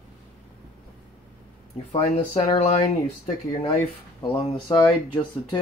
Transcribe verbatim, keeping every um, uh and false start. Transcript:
You find the center line, you stick your knife along the side, just the tip.